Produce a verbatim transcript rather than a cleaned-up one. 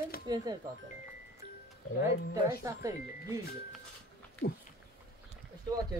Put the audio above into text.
بهتر تا ترای ترای سخته دیگه دیگه. اشتباه.